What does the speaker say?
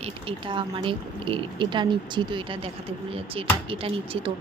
এটা মানে এটা নিচ্ছি তো এটা দেখাতে ভুলে যাচ্ছি, এটা এটা নিচ্ছি তো।